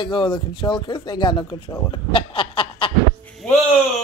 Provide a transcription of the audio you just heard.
Go of the controller. Chris ain't got no controller. Whoa!